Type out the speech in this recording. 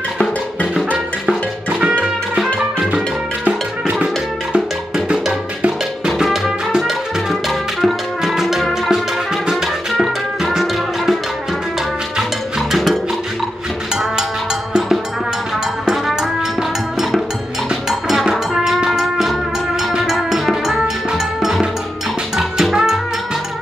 (no speech)